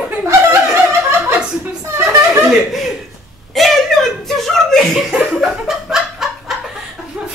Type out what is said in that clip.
Или: «Эй, алло, дежурный!»